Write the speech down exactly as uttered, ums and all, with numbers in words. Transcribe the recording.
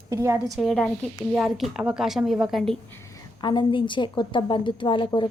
ఫిర్యాదు చేయడానికి యారికీ అవకాశం ఇవ్వకండి. ఆనందించే కొత్త బంధుత్వాల కొరకు.